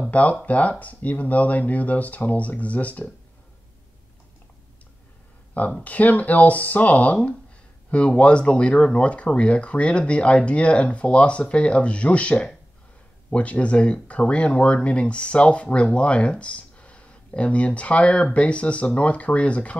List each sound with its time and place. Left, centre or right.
0.1 s speech: left
5.5 s speech: left